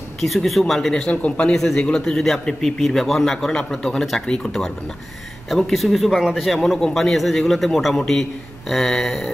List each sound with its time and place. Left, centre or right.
0.2 s a man's voice: centre
1.1 s speech: left
1.5 s a man's voice: centre